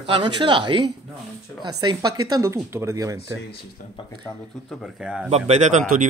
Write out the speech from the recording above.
Ah, non ce l'hai? No, non ce l'ho. Ah, stai impacchettando tutto praticamente. Sì, sto impacchettando tutto perché Vabbè, dai, tanto li